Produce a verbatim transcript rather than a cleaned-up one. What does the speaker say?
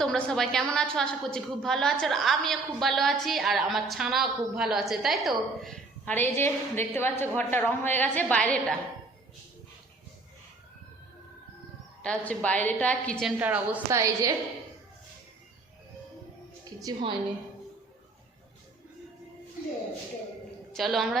তোমরা সবাই কেমন আছো? আশা করছি খুব ভালো আছো, আর আমিও খুব ভালো আছি, আর আমার ছানাও খুব ভালো আছে, তাই তো? আর এই যে দেখতে পাচ্ছ ঘরটা রং হয়ে গেছে, বাইরেটা এটা হচ্ছে বাইরেটা, কিচেনটার অবস্থা এই যে কিছু হয়নি। চলো আমরা।